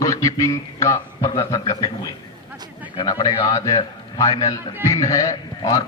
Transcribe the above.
Goalkeeping का प्रदर्शन करते हुए। कहना पड़ेगा आज फाइनल दिन है और।